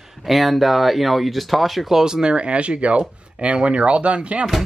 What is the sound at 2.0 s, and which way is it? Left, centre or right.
Speech, right.